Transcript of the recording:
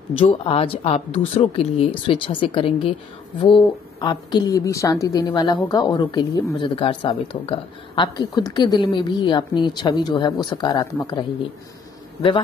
जो आज आप दूसरों के लिए स्वेच्छा से करेंगे वो आपके लिए भी शांति देने वाला होगा, औरों के लिए मददगार साबित होगा। आपके खुद के दिल में भी अपनी छवि जो है वो सकारात्मक रहेगी।